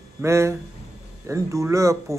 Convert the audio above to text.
Mais il y a une douleur.